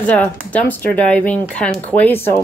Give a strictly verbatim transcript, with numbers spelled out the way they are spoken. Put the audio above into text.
A dumpster diving con queso.